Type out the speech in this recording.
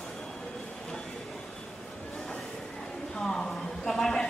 हाँ, कमर में।